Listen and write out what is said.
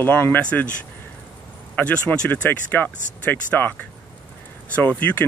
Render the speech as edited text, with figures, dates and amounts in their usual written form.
Long message. I just want you to take stock. So if you can.